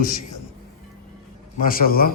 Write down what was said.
মাশাআল্লাহ।